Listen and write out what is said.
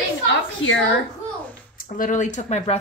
Up here, literally took my breath.